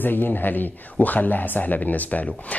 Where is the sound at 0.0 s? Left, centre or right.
Left.